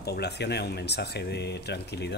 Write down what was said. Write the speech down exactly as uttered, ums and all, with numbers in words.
Población es un mensaje de tranquilidad.